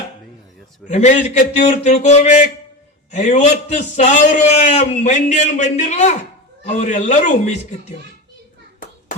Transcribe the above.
ರಮೇಶ್ ಕತ್ತಿಯವ್ರು ತಿಳ್ಕೋಬೇಕು, 50,000 ಮಂದಿ ಏನು ಬಂದಿರಲ್ಲ, ಅವರೆಲ್ಲರೂ ಉಮೇಶ್ ಕತ್ತಿಯವರು.